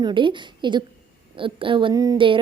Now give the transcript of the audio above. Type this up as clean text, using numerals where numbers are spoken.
ನೋಡಿ, ಇದು ಒಂದೆರಡು.